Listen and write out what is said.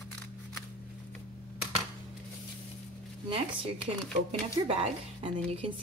Next, you can open up your bag and then you can see